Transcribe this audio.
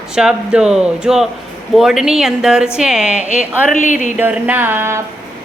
શબ્દો. જો, બોર્ડની અંદર છે એ અર્લી રીડરના.